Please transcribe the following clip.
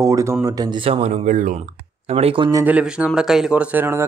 Body 95% വെള്ളമാണ്. നമ്മുടെ ഈ കുഞ്ഞൻ ജെല്ലി ഫിഷ് നമ്മുടെ കയ്യിൽ കുറച്ച് നേരം.